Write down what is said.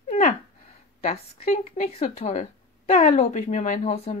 Na, das klingt nicht so toll. Da lobe ich mir mein Haus am